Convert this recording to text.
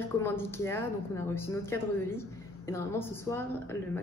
Commande Ikea, donc on a reçu notre cadre de lit. Et normalement ce soir, le